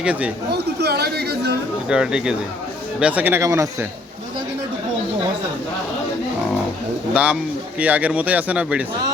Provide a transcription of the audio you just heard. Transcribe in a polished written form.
KG? 2-2.5 KG. বেচা কিনা কেমন হচ্ছে? ও, দাম কি আগের মতোই আছে না বেড়েছে?